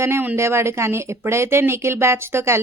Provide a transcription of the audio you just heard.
ఉండేవాడు. కానీ ఎప్పుడైతే నిఖిల్ బ్యాచ్తో